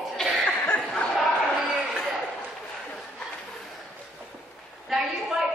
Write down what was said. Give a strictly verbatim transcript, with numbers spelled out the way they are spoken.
I'm talking to you today. Now you white